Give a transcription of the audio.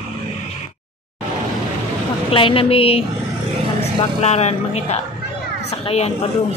Baklay na mi sa Baclaran mangita sakayan padung.